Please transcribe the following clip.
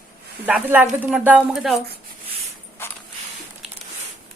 দাঁতে লাগবে তোমার, দাও আমাকে দাও।